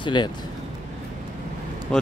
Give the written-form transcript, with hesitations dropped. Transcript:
Лет.